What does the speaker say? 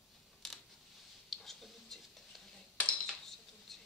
Olisiko nyt sitten toi leikkaus, jos sä tuut.